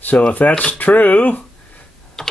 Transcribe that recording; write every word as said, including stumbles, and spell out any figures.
So if that's true,